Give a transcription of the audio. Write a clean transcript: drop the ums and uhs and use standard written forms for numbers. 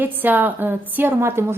Ці аромати можна.